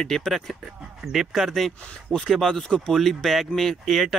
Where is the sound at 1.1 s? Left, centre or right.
Centre.